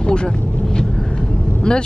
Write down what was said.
Хуже. Но это